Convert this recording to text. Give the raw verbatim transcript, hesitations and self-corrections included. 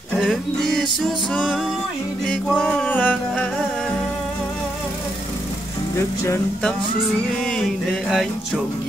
Em đi xuống suối đi qua làng anh, nước chân tắm suối để anh trộm.